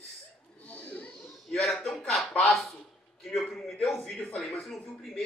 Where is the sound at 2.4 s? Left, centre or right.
Centre.